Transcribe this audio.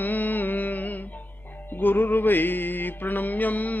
గురుర్వై ప్రణమ్యం.